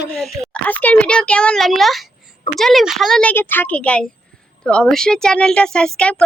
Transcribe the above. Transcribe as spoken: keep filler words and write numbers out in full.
আজকের ভিডিও কেমন লাগলো? যদি ভালো লেগে থাকে গাইস, তো অবশ্যই চ্যানেলটা সাবস্ক্রাইব।